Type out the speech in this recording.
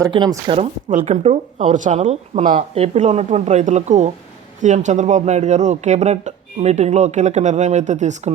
అందరికీ నమస్కారం. Welcome to our channel. మన ఏపీలో ఉన్నటువంటి రైతులకు సీఎం చంద్రబాబు నాయుడు గారు కేబినెట్ మీటింగ్లో కీలక నిర్ణయం అయితే తీసుకున్నారు.